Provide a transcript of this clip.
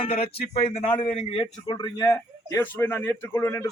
அந்த ரட்சிப்பை இந்த நாளிலே நீங்கள் ஏற்றுக்கொள்றீங்க. இயேசுவை நான் ஏற்றுக்கொள்வேன் என்று.